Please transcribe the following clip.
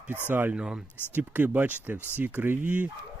Спеціального. Стібки, бачите, всі криві.